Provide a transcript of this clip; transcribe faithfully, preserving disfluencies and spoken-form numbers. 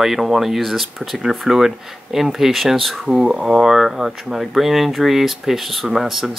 You don't want to use this particular fluid in patients who are uh, traumatic brain injuries, patients with massive